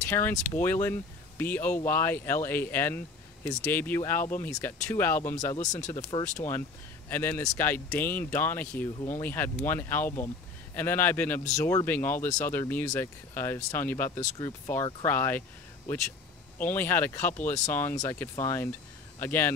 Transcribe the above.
Terrence Boylan, Boylan, his debut album. He's got two albums. I listened to the first one. And then this guy, Dane Donahue, who only had one album. And then I've been absorbing all this other music. I was telling you about this group, Far Cry, which only had a couple of songs I could find. Again,